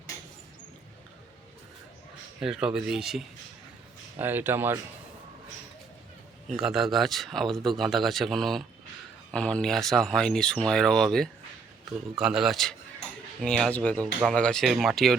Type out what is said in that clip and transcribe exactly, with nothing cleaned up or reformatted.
এটা টবে দিয়েছি। আর এটা আমার গাঁদা গাছ। আপাতত গাঁদা গাছ এখনও আমার নিয়ে আসা হয়নি সময়ের অভাবে। তো গাঁদা গাছ নিয়ে আসবে। তো গাঁদা গাছের মাটিও।